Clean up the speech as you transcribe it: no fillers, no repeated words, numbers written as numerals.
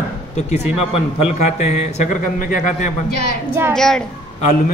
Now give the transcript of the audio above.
तो किसी में अपन फल खाते हैं, शकरकंद में क्या खाते हैं अपन? जड़। आलू में।